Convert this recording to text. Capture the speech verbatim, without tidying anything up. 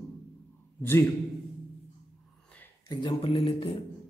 zero. Example ले लेते हैं।